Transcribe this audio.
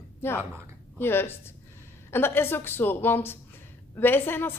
waarmaken. Juist. En dat is ook zo, want wij zijn als